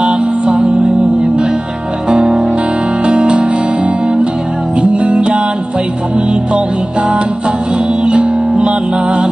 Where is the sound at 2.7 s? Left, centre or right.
Right.